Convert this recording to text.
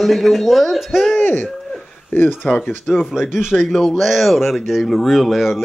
Nigga, one time. He was talking stuff like, this ain't no loud. I done gave the real loud.